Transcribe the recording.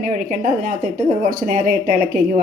ഒഴിക്കേണ്ട, അതിനകത്തിട്ട് കുറച്ച് നേരം ഇട്ട് ഇളക്കി.